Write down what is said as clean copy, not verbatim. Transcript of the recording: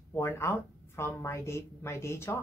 Worn out from my day job.